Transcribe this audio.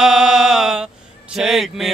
Take me.